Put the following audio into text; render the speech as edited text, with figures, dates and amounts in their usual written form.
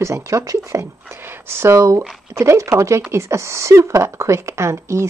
Present your treats in. So today's project is a super quick and easy.